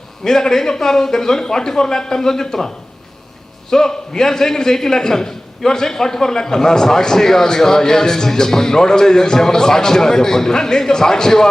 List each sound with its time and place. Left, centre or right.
0.3 s a man's voice: centre
3.7 s a man's voice: centre